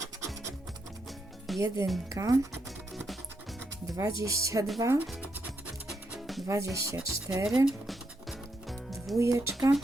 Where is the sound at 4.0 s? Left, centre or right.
Right.